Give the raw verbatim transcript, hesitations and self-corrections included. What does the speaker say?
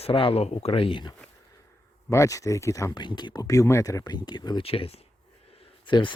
Срало Україну. Бачите, які там пеньки, по пів метра пеньки, величезні. Це все.